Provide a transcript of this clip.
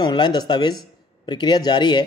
Online दस्तावेज प्रक्रिया जारी है।